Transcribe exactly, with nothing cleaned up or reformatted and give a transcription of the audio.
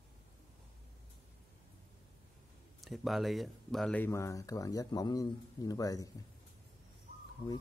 Thép ba ly á, ba ly mà các bạn dắt mỏng như, như vậy thì không biết.